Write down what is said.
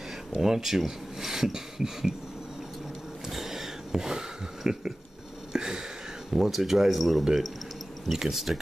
Once it dries a little bit, you can stick